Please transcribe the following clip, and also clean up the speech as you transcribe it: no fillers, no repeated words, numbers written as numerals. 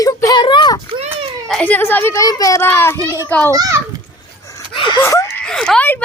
Yung pera! Ay, sinasabi ko yung pera, hindi ikaw. Ay!